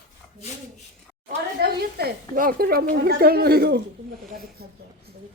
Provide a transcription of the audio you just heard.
ওরে দাও ইয়েতে।